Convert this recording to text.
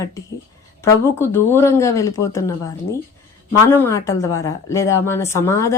బట్టి ప్రభుకు దూరంగా వెళ్ళిపోతున్న వారిని మన మాటల ద్వారా లేదా మన సమాధానం.